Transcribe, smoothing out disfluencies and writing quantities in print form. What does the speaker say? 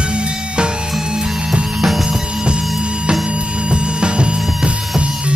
(no speech)